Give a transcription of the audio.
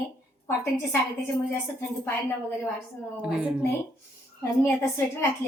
कॉटनची साडी, त्याच्यामुळे जास्त थंडी पायांना वगैरे वाजत नाही. आणि मी आता स्वेटर घातले.